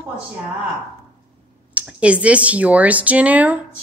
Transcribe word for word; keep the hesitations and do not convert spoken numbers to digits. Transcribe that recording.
것이야. Is this yours, Jinu?